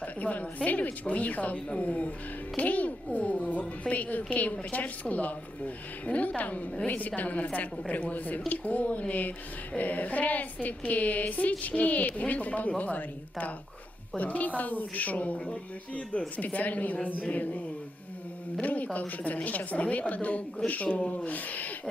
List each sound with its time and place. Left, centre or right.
0.0 s a woman's voice: left
14.2 s a woman's voice: left
18.6 s a woman's voice: left